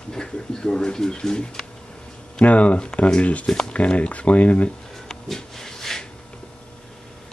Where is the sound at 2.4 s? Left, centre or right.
Left.